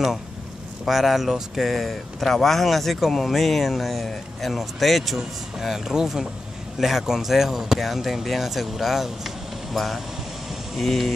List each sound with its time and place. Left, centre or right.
0.8 s speech: centre